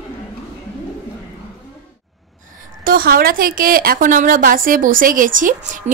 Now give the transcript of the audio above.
তো হাওড়া থেকে এখন আমরা বাসে বসে গেছি।